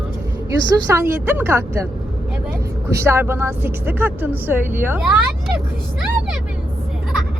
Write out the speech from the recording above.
Yusuf, sen 7'de mi kalktın? Evet. Kuşlar bana 8'de kalktığını söylüyor. Ya anne, kuşlar ne bilsin?